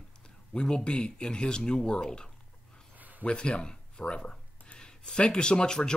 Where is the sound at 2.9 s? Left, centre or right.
Right.